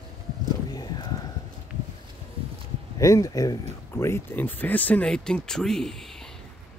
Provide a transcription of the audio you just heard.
Oh yeah. And a great and fascinating tree.